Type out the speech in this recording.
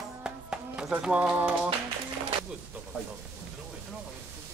お願いします。はい。